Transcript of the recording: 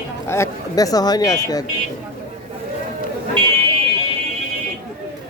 এক বেচা হয়নি আজকে। এক।